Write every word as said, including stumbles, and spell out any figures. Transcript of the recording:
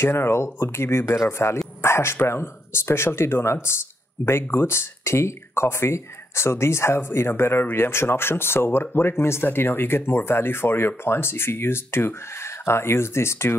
General would give you better value. Hash brown, specialty donuts, baked goods, tea, coffee. So these have, you know, better redemption options. So what, what it means that, you know, you get more value for your points if you use to uh, use this to.